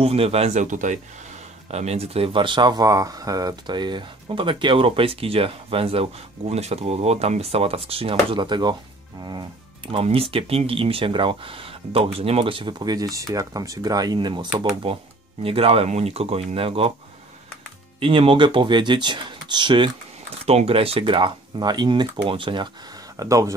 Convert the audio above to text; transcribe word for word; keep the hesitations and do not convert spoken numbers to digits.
Główny węzeł tutaj między tutaj Warszawa, tutaj no to taki europejski idzie węzeł główny światłowód, tam jest cała ta skrzynia, może dlatego mm, mam niskie pingi i mi się grał dobrze. Nie mogę się wypowiedzieć, jak tam się gra innym osobom, bo nie grałem u nikogo innego i nie mogę powiedzieć, czy w tą grę się gra na innych połączeniach dobrze.